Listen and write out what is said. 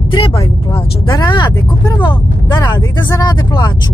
Trebaju plaću, da rade, ko prvo da rade i da zarade plaću.